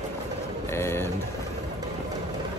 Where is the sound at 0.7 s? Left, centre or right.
Centre.